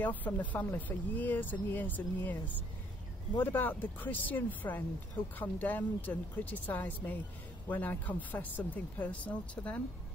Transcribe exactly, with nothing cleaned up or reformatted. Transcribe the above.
Off from the family for years and years and years. What about the Christian friend who condemned and criticized me when I confessed something personal to them?